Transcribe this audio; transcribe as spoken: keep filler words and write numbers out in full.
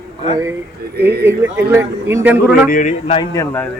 এই- এই- এগুলো এগুলো ইন্ডিয়ান গরু না? না, ইন্ডিয়ান না।